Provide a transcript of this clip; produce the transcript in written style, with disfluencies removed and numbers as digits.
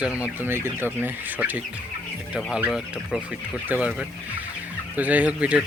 মাধ্যমেই কিন্তু আপনি সঠিক একটা ভালো একটা প্রফিট করতে পারবেন। তো যাই হোক, ভিডিওটি।